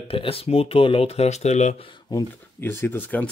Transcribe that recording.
PS Motor laut Hersteller und ihr seht das Ganze.